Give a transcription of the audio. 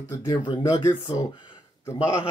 The Denver Nuggets. So the Mile